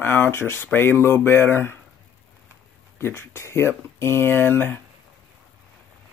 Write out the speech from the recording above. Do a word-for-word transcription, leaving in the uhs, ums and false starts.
Out your spade a little better. Get your tip in.